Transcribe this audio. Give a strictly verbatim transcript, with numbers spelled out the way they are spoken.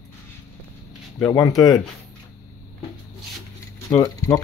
About one third. Look, not.